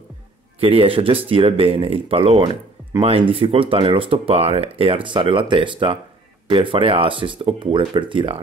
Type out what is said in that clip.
che riesce a gestire bene il pallone, ma è in difficoltà nello stoppare e alzare la testa per fare assist oppure per tirare.